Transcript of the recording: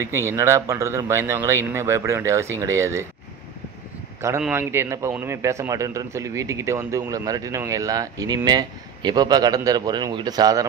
வரைக்கும் என்னடா பண்ணுறதுன்னு பயந்தவங்களாம் இனிமேல் பயப்பட வேண்டிய அவசியம் கிடையாது. கடன் வாங்கிட்டு என்னப்பா ஒன்றுமே பேச மாட்டேன்றேன்னு சொல்லி வீட்டுக்கிட்டே வந்து உங்களை மிரட்டினவங்க எல்லாம் இனிமேல் எப்பப்பா கடன் தர போகிறேன்னு உங்ககிட்ட சாதாரண.